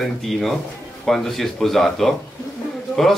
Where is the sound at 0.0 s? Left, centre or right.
Centre.